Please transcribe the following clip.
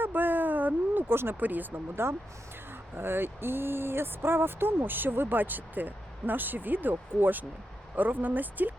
Ну, кожне по-різному. Да? І справа в тому, що ви бачите наші відео кожне ровно настільки,